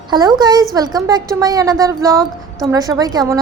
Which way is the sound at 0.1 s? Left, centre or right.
Centre.